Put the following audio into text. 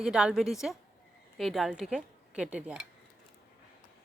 এই যে ডাল বেরিয়েছে, এই ডালটিকে কেটে দেওয়া।